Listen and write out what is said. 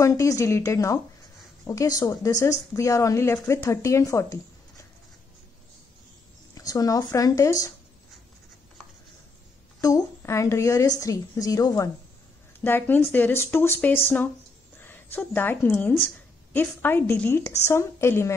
20 is deleted now. Okay, so this is, we are only left with 30 and 40. So now front is 2 and rear is 3, 0, 1. That means there is 2 space now. So that means if I delete some element,